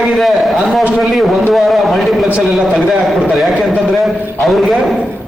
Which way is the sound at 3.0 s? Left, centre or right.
Centre.